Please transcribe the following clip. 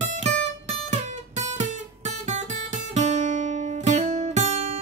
(no speech)